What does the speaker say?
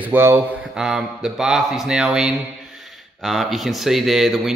As well, the bath is now in. You can see there the window.